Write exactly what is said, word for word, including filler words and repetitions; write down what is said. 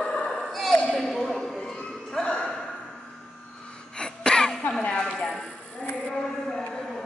Yay, good boy. Tunnel. He's coming out again.